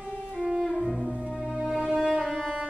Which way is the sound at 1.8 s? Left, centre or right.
Centre.